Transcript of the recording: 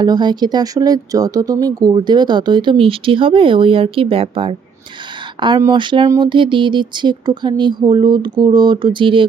হয় খেতে। আসলে যত তুমি গুড় দেবে ততই তো মিষ্টি হবে, ওই আর কি ব্যাপার। আর মশলার মধ্যে দিয়ে দিচ্ছি একটুখানি হলুদ গুঁড়ো, একটু জিরে।